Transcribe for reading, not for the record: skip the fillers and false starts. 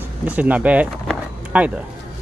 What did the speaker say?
This is not bad either.